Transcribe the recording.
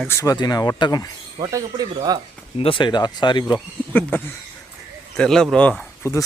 Next பார்த்தீங்கன்னா ஒட்டகம். ஒட்டகம் எப்படி ப்ரோ? இந்த சைடா? சாரி ப்ரோ, தெரில ப்ரோ, புதுசு.